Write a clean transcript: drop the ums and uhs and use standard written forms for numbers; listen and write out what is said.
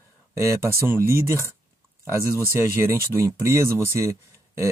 para ser um líder. Às vezes você é gerente de uma empresa, você